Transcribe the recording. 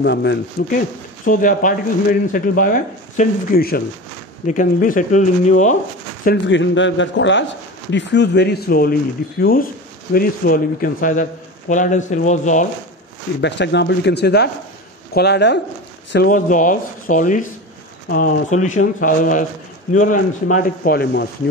Membrane. Okay, so they are particles made in settled by centrifugation. They can be settled in your centrifugation. That's called as diffuse very slowly. Diffuse very slowly. We can say that colloidal silver sol. The best example we can say that colloidal silver sols, solids, solutions, otherwise neural and somatic polymers.